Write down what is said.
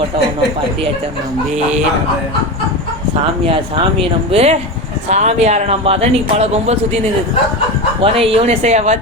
ஒன்றும் பட்டியாச்சம் நம்பி சாமியார் சாமியை நம்பு, சாமியாரை நம்பாதான் இன்னைக்கு பல கும்பல் சுற்றி நிற்குது. உடனே இவனை செய்ய.